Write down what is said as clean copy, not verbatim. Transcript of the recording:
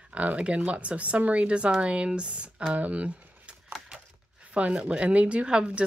Again, lots of summery designs, fun, and they do have